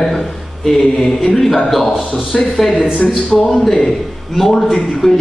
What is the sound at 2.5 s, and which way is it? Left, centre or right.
Speech, centre.